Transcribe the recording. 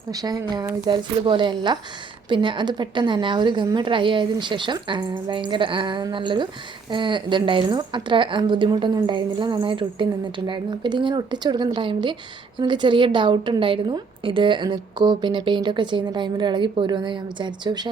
പക്ഷേ ഞാൻ വിചാരിച്ചതുപോലെയല്ല. പിന്നെ അത് പെട്ടെന്ന് തന്നെ ആ ഒരു ഗമ്മ് ഡ്രൈ ആയതിനു ശേഷം ഭയങ്കര നല്ലൊരു ഇതുണ്ടായിരുന്നു. അത്ര ബുദ്ധിമുട്ടൊന്നും ഉണ്ടായിരുന്നില്ല, നന്നായിട്ട് ഒട്ടി നിന്നിട്ടുണ്ടായിരുന്നു. അപ്പോൾ ഇതിങ്ങനെ ഒട്ടിച്ചു കൊടുക്കുന്ന ടൈമിൽ എനിക്ക് ചെറിയ ഡൗട്ട് ഉണ്ടായിരുന്നു, ഇത് നിൽക്കുമോ, പിന്നെ പെയിൻറ്റൊക്കെ ചെയ്യുന്ന ടൈമിൽ ഇളകി പോരുമോ എന്ന് ഞാൻ വിചാരിച്ചു. പക്ഷേ.